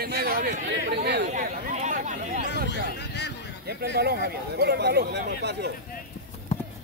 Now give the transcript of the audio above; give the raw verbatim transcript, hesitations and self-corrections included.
En medio, Javier, dale por en medio. Siempre el balón, Javier. Solo el balón.